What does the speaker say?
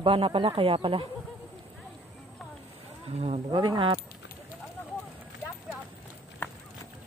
Baba na pala, kaya pala. Going up.